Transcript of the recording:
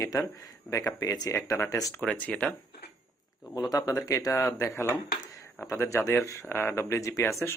এটার ব্যাকআপ পেয়েছি, একটানা টেস্ট করেছি এটা। তো মূলত আপনাদেরকে এটা দেখালাম। আপনাদের যাদের WGP আছে।